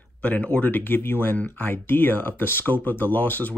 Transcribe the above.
But in order to give you an idea of the scope of the losses